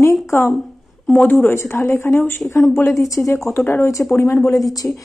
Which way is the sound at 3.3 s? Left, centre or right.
Left.